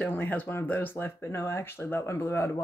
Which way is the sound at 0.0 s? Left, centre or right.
Left.